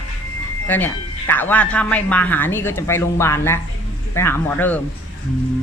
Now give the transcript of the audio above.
ก็เนี่ยกะว่าถ้าไม่มาหานี่ก็จะไปโรงพยาบาลแล้ว ไปหาหมอเดิม